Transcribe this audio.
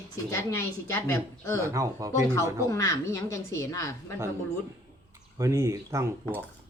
สิจัดไงสิจัดแบบ เออ บ้านเฮา ป้งเขาป้งน้ำอีหยังจังซี่น่ะบรรพบุรุษ เพราะนี่ทั้งพวก